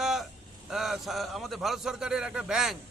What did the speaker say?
আমাদের ভারত সরকারের একটা ব্যাংক।